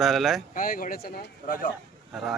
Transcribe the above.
आलेला आहे. काय घोड्याचं नाव? राजा.